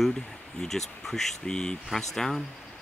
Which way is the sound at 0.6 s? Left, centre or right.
Centre.